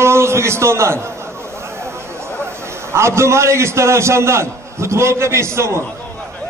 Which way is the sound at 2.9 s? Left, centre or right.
Right.